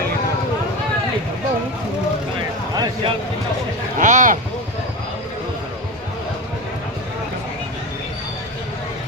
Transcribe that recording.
હા.